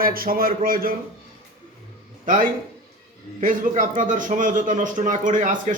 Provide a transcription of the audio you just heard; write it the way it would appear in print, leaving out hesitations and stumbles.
অনেক সময়ের প্রয়োজন, তাই ফেসবুকে আপনাদের সময় অযথা নষ্ট না করে আজকে।